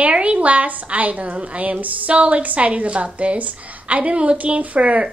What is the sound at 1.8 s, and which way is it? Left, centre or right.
A woman's voice, right.